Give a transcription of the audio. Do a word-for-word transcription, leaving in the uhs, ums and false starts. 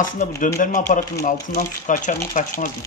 Aslında bu döndürme aparatının altından su kaçar mı kaçmaz mı?